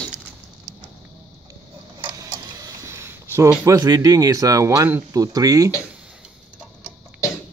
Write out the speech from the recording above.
So first reading is 1 to 3.